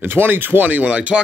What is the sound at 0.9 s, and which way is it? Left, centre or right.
Speech, right.